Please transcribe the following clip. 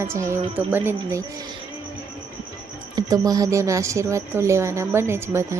જાય એવું તો બને જ નહીં. તો મહાદેવના આશીર્વાદ તો લેવાના બને જ બધા.